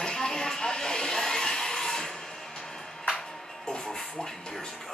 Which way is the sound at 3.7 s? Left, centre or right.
Centre.